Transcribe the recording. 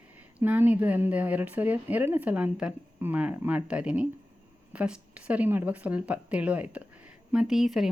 ನಾನಿದು ಒಂದು ಎರಡು ಸರಿ, ಎರಡನೇ ಸಲ ಅಂತ ಮಾಡ್ತಾಯಿದ್ದೀನಿ. ಫಸ್ಟ್ ಸರಿ ಮಾಡುವಾಗ ಸ್ವಲ್ಪ ತೆಳು ಆಯಿತು, ಮತ್ತು ಈ ಸರಿ.